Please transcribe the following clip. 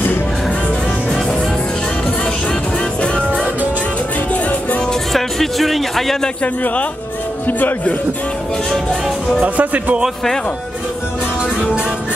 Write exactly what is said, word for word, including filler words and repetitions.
C'est un featuring Aya Nakamura qui bug. Alors ça c'est pour refaire.